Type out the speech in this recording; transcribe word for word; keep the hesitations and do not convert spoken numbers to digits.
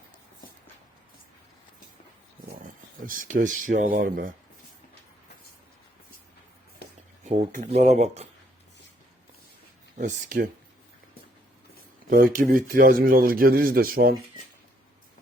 Eski eşyalar be. Koltuklara bak. Eski. Belki bir ihtiyacımız olur geliriz de şu an.